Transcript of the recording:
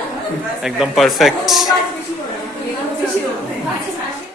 একদম পারফেক্ট।